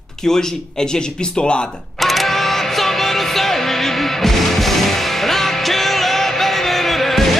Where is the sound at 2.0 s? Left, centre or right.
Centre.